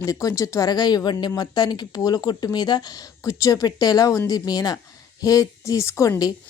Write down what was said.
కొంచెం త్వరగా ఇవ్వండి. మొత్తానికి పూల కొట్టు మీద కూర్చోపెట్టేలా ఉంది మీనా. హే తీసుకోండి.